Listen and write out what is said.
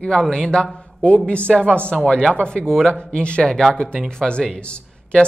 E além da observação, olhar para a figura e enxergar que eu tenho que fazer isso. Que é